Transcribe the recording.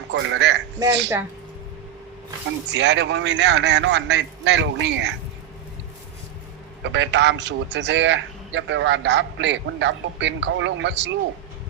คนละเด้ แม่นจ้ะ มันเสียเดี๋ยวมันมีแนวแน่นอนในโลกนี้อะก็ไปตามสูตรซื่อๆอย่าไปว่าดับเลขมันดับบ่เป็นเขาลงมาลูก